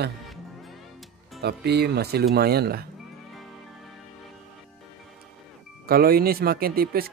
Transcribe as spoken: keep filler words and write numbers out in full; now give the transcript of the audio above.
Tapi masih lumayan lah. Kalau ini semakin tipis.